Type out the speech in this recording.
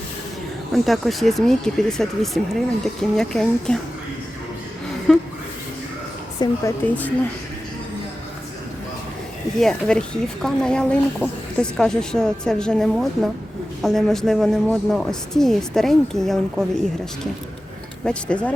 Вон також є змійки 58 гривень, такі м'якенькі. Симпатично. Є верхівка на ялинку. Хтось каже, що це вже не модно, але, можливо, не модно ось ті старенькі ялинкові іграшки. Бачите, зараз.